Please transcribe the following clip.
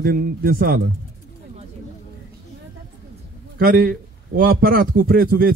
Din sală, care o apărat cu prețul vieții.